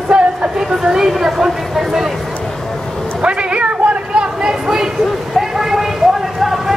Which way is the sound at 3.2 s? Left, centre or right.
Right.